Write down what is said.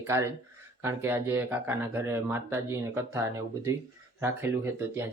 કાલે, કારણ કે આજે કાકાના ઘરે માતાજી અને કથા અને એવું બધું રાખેલું છે, તો ત્યાં.